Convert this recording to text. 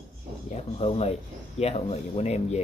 Giá cũng hữu nghị, giá hữu nghị của anh em về.